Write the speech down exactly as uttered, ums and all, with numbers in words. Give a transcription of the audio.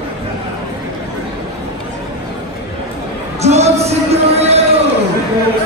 John Signorello.